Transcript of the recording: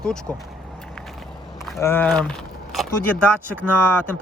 Штучку. Тут є датчик на температуру.